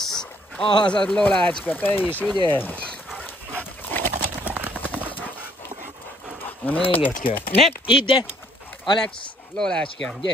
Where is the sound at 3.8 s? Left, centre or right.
Left.